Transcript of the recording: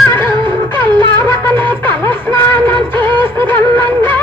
తెల్లారకనే తల స్నానం చేసి రమ్మన్నాడు.